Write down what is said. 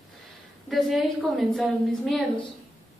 Desde ahí comenzaron mis miedos.